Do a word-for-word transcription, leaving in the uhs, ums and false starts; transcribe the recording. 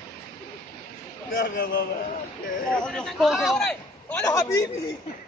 Nggak, nggak apa-apa. Oke. Halo Habibi.